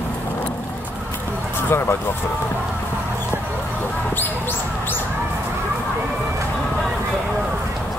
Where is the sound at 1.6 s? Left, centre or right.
Left.